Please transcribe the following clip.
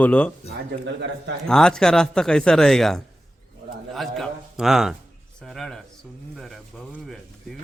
बोलो. आज जंगल का रास्ता है. आज का रास्ता कैसा रहेगा? आज का? हाँ. सरळ, सुंदर, भव्य, दिव्य.